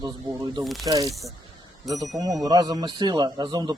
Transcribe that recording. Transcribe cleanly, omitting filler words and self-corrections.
До збору і долучається. За допомогу разом ми сила, разом до.